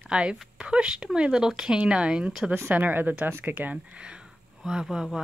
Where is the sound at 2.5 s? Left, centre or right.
Right; by 5.2 s centre.